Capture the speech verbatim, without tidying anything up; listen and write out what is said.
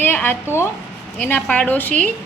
આ તો એના પાડોશી.